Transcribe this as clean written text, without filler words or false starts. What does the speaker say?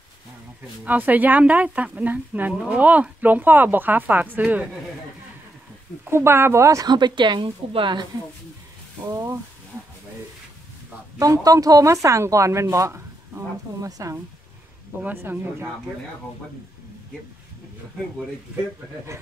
เอาใส่ยามได้ตามนั้นนั่น โอ้ หลวงพ่อบอกคะฝากซื้อ ครูบาบอกว่าเอาไปแกงครูบา โอ้ ต้องโทรมาสั่งก่อนแม่นบ่ อ๋อ โทรมาสั่ง โทรมาสั่ง ถามมาแล้วของเพิ่นเก็บ บ่ได้เก็บ